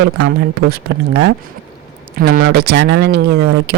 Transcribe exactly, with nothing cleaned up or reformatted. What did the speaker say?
ஒரு comment post பண்ணுங்கள். நம்மளோட சேனலை நீங்கள் இது வரைக்கும்.